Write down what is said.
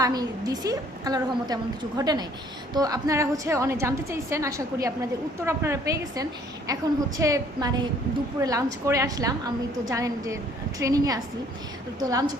আমি দিছি, আল্লাহর রহমতে এমন কিছু ঘটে নাই। তো আপনারা হচ্ছে অনেক জানতে চাইছেন, আশা করি আপনাদের উত্তর আপনারা পেয়ে গেছেন। এখন হচ্ছে মানে দুপুরে লাঞ্চ করে আসলাম, আমি তো জানেন যে ট্রেনিংয়ে আসি, তো লাঞ্চ।